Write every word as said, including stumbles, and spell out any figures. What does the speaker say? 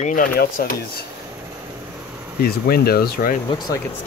Green on the outside of these, these windows, right? It looks like it's